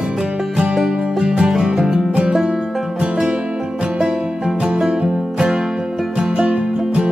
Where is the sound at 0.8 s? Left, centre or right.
Centre.